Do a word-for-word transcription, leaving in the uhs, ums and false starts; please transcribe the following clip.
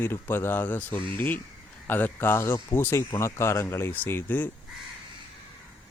இருப்பதாக சொல்லி அதற்காக பூசை புனக்காரங்களை செய்து.